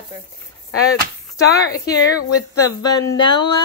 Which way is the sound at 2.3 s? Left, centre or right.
Left.